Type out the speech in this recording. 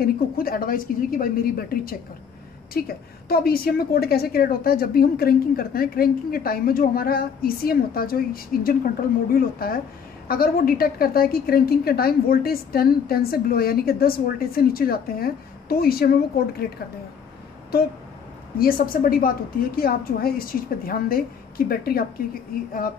Mechanic को खुद advice कीजिए कि भाई मेरी बैटरी चेक कर, ठीक है। तो अब ECM में कोड कैसे क्रिएट होता है, जब भी हम क्रैंकिंग करते हैं, क्रैंकिंग के टाइम में जो हमारा ECM होता है, जो engine control module होता है, अगर वो डिटेक्ट करता है कि क्रैंकिंग के टाइम वोल्टेज 10 से बिलो है, यानी कि 10 वोल्टेज से नीचे जाते हैं, तो ECM में वो कोड क्रिएट कर देगा। तो ये सबसे बड़ी बात होती है कि आप जो है इस चीज़ पे ध्यान दें कि बैटरी आपकी आप।